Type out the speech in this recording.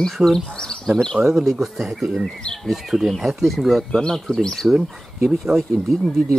Unschön. Damit eure Ligusterhecke eben nicht zu den hässlichen gehört, sondern zu den schönen, gebe ich euch in diesem Video